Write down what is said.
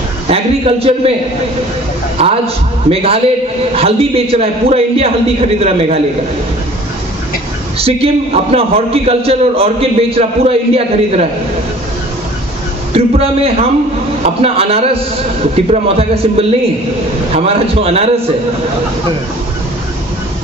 Agriculture में आज मेघालय हल्दी बेच रहा है, पूरा इंडिया हल्दी खरीद रहा है मेघालय का। सिक्किम अपना हॉर्टिकल्चर और ऑर्किड बेच रहा, पूरा इंडिया खरीद रहा है। त्रिपुरा में हम अपना अनारस, तिपरा मोथा का सिंबल नहीं है, हमारा जो अनारस है।